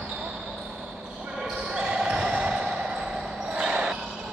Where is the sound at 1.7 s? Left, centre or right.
Centre.